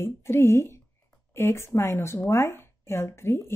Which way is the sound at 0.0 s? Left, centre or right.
Left.